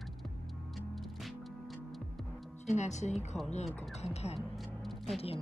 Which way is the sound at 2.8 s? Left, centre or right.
Left.